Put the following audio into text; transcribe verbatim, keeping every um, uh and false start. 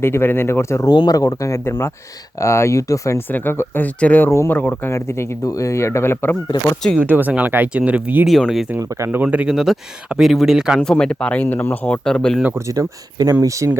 Update വരുന്നതിന്റെ കുറച്ച് rumour കൊടുക്കാൻ കരുതി നമ്മളെ യൂട്യൂബ് ഫ്രണ്ട്സിനൊക്കെ ചെറിയ റൂമർ കൊടുക്കാൻ കരുതിയിട്ട് എനിക്ക് ഡെവലപ്പറും പിന്നെ കുറച്ച് യൂട്യൂബേഴ്സും നിങ്ങളൊക്കെ അയച്ചു തന്നൊരു വീഡിയോ ആണ് ഗൈസ് നിങ്ങളിപ്പോൾ കണ്ടുകൊണ്ടിരിക്കുന്നത്. അപ്പോൾ ഈ ഒരു വീഡിയോയിൽ കൺഫേം ആയിട്ട് പറയുന്നുണ്ട് നമ്മൾ ഹോട്ട് എയർ ബലൂണിനെ കുറിച്ചിട്ടും പിന്നെ മെഷീൻ.